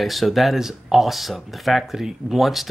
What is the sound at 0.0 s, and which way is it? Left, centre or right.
Speech, centre.